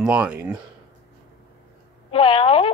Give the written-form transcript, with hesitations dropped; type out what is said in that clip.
Well,